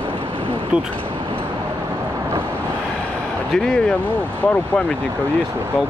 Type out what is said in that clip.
Вот тут деревья, ну, пару памятников есть. Вот.